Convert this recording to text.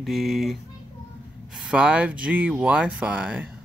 The 5G Wi-Fi.